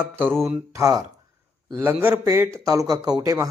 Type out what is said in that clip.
तरुण ठार. लंगरपेठ, तालुका कवठे.